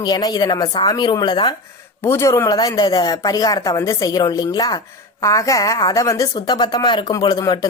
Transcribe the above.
ஏன்னா இதை நம்ம சாமி ரூம்ல தான், பூஜை ரூம்ல தான் இந்த பரிகாரத்தை வந்து செய்கிறோம் இல்லைங்களா? ஆக அதை வந்து சுத்தபத்தமா இருக்கும் பொழுது மட்டும்.